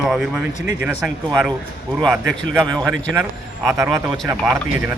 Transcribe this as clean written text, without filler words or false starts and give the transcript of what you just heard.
ఆవిర్భవించింది. జనసంఘ్ వారు పూర్వ అధ్యక్షులుగా వ్యవహరించినారు. ఆ తర్వాత వచ్చిన భారతీయ జనతా